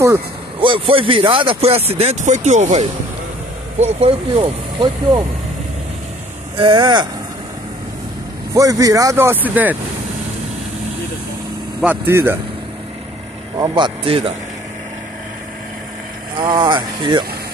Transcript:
Foi virada, foi acidente, foi que houve aí? Foi o que houve? Foi o que houve? É. Foi virado o acidente. Batida. Uma batida. Aqui, ó.